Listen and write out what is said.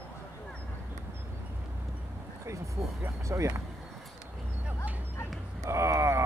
Geef hem voor. Ja, zo ja. Ah.